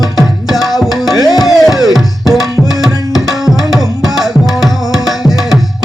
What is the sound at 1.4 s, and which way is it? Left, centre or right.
Music, centre.